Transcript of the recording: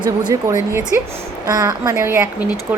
বুঝে করে নিয়েছি, মানে ওই 1 মিনিট করে।